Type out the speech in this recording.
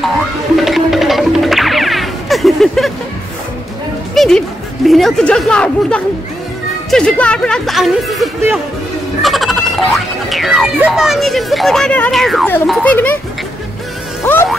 Beni atacaklar buradan. Çocuklar bıraktı, annesi zıplıyor. Zıpla anneciğim, zıpla, gel beraber zıplayalım. Tut elimi. Hop.